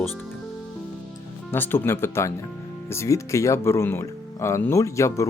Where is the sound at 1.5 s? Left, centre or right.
Centre.